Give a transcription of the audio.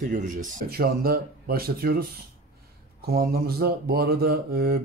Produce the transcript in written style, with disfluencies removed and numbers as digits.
Göreceğiz. Evet, şu anda başlatıyoruz kumandamızda. Bu arada.